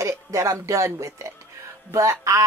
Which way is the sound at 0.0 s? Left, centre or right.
Right.